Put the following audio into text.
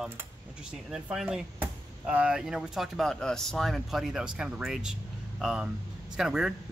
Interesting. And then finally, you know, we've talked about slime and putty. That was kind of the rage. It's kind of weird.